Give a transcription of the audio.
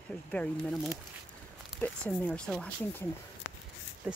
There's very minimal bits in there, so I'm thinking this.